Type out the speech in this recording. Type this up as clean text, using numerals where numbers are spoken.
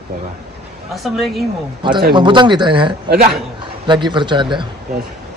Tara. Asa mo rin imo? Mabutang dito ha. Ada. Lagi percada.